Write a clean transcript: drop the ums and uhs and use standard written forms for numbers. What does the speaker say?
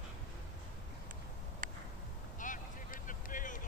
Active in the field.